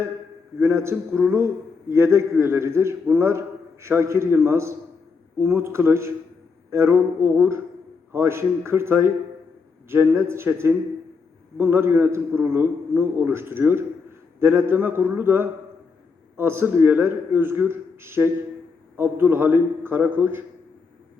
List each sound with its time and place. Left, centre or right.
0.6 s a man's voice: right